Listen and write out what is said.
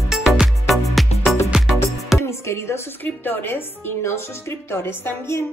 Mis queridos suscriptores y no suscriptores también.